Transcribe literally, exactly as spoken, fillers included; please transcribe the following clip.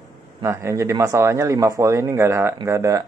Nah, yang jadi masalahnya lima volt ini nggak ada, nggak ada.